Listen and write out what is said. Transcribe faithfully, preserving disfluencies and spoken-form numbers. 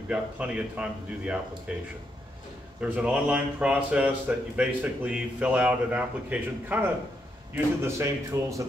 You've got plenty of time to do the application. There's an online process that you basically fill out an application, kind of using the same tools that